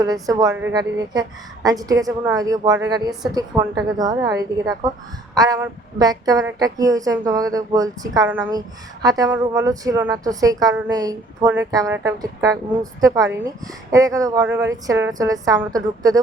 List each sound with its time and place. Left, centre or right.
0.0 s a woman's voice: centre